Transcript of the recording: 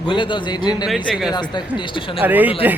বলে দাও যে এই ট্রেনটা মিস হলে রাস্তায় স্টেশনে। আর এই।